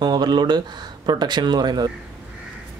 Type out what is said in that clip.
Overload protection എന്ന് പറയുന്നത്.